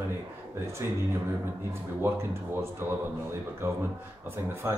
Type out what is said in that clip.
That the trade union movement need to be working towards delivering a Labour government. I think the fact